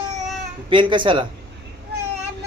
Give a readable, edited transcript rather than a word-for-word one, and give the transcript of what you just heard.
Pen कशाला?